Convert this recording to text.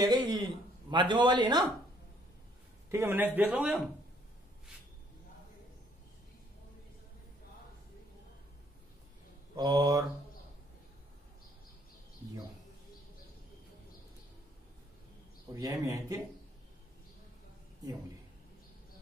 गई माध्यमों वाली है ना, ठीक है, मैं नेक्स्ट देख लूंगा हम। और यूं, और यह में है कि ये उंगली।